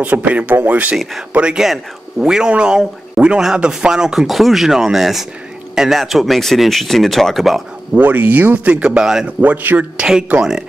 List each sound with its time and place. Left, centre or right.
0.0 s speech: right
1.3 s speech: centre
4.3 s speech: centre
7.9 s speech: right
8.9 s speech: centre
9.4 s speech: right